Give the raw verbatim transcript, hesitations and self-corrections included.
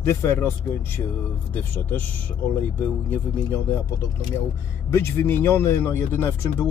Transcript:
Dyfer rozpiąć, w dyfrze też olej był niewymieniony, a podobno miał być wymieniony. No jedyne, w czym było